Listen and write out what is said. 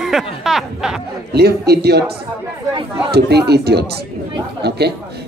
Leave idiots to be idiots. Okay?